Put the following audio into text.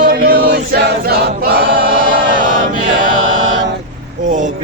Молюся за пам'ять.